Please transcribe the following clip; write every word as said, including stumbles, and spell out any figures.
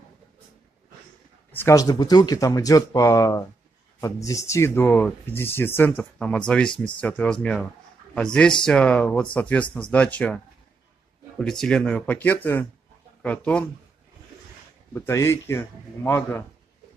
С каждой бутылки там идет по от десяти до пятидесяти центов, там от зависимости от размера. А здесь вот, соответственно, сдача полиэтиленовые пакеты, картон, батарейки, бумага.